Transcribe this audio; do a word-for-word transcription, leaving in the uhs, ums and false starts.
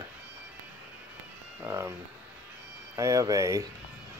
Um, I have a